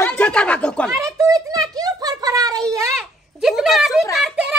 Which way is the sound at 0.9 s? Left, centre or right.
Centre.